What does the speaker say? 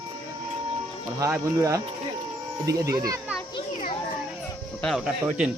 High বন্ধুরা, এদিকে এদিকে এদিকে। ওটা টয় ট্রেন।